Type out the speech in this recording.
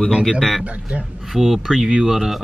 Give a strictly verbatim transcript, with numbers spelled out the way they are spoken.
We're gonna get that full preview of the.